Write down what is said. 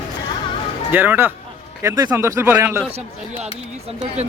ജയരാമേട്ടാ, എന്താ ഈ സന്തോഷത്തിൽ പറയാനുള്ളത്? അതിൽ ഈ സന്തോഷം.